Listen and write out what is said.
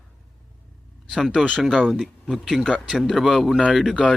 సంతోషంగా ఉంది. ముఖ్యంగా చంద్రబాబు నాయుడు గారి.